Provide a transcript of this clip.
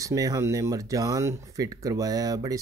इसमें हमने मरजान फिट करवाया है, बड़ी।